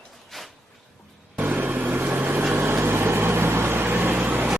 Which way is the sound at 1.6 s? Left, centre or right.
Right.